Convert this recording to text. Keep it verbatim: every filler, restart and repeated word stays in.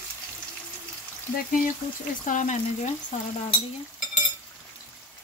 देखें ये कुछ इस तरह मैंने जो है सारा डाल दिया।